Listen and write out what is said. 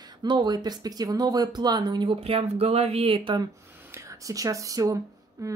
Новые перспективы, новые планы у него прям в голове это сейчас все.